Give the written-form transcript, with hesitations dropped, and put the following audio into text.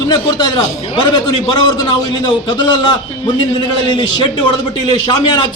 ಸುಮ್ಮನೆ ಕೂರ್ತಾ ಇದ್ರ? ಬರಬೇಕು ನೀವು. ಬರೋವರೆಗೂ ನಾವು ಇಲ್ಲಿಂದ ಕದಲಲ್ಲ. ಮುಂದಿನ ದಿನಗಳಲ್ಲಿ ಇಲ್ಲಿ ಶೆಡ್ ಹೊಡೆದ್ಬಿಟ್ಟು ಇಲ್ಲಿ ಶಾಮಿಯಾನ.